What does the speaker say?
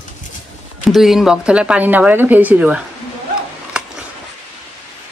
2 दिन भएको थियो पानी नपरेको, फेरि सिरुवा।